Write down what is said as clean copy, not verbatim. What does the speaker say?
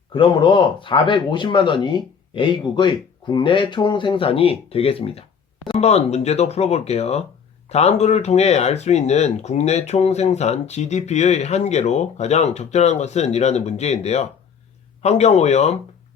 그러므로 450만 원이 A국의 국내 총생산이 되겠습니다. 한번 문제도 풀어볼게요. 다음 글을 통해 알 수 있는 국내 총생산 GDP의 한계로 가장 적절한 것은 이라는 문제인데요. 환경오염,